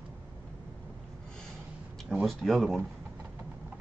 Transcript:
And what's the other one?